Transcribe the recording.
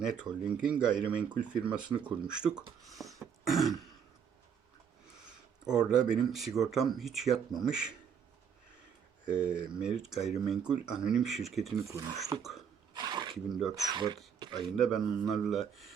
Net Holding'in gayrimenkul firmasını kurmuştuk. Orada benim sigortam hiç yatmamış. Merit Gayrimenkul Anonim Şirketi'ni kurmuştuk. 2004 Şubat ayında ben onlarla